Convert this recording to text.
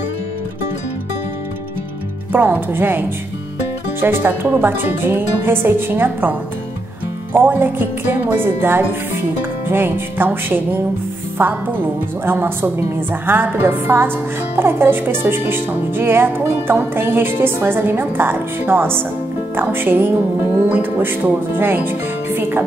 Pronto, gente. Já está tudo batidinho, receitinha pronta. Olha que cremosidade fica. Gente, tá um cheirinho fabuloso. É uma sobremesa rápida, fácil para aquelas pessoas que estão de dieta ou então têm restrições alimentares. Nossa, tá um cheirinho muito gostoso, gente. Fica